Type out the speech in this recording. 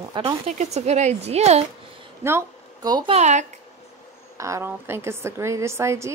I don't think it's a good idea. No, go back. I don't think it's the greatest idea.